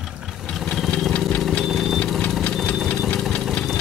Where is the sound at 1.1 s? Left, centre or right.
Left.